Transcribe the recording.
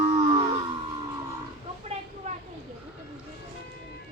કપડા કેવા થઈ ગયા.